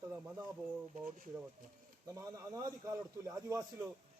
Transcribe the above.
ಮನಾಭಾವ ಪಿರವತ್ನ ನಮ್ಮ ಅನಾದಿ ಕಾಲೊಡ್ತುಲಿ ಆದಿವಾಸಿಲು.